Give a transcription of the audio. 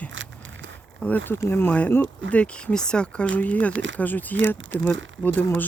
Але тут немає. Ну, в деяких місцях, кажуть, є, де ми будемо.